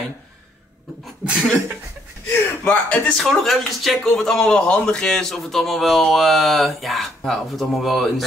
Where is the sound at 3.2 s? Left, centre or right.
Centre.